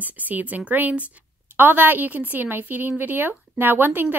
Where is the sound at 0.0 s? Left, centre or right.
Right.